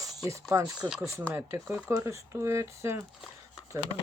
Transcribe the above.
Іспанською косметикою користується. Це